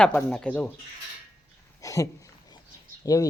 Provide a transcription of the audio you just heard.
પાડી નાખે જવું એવી.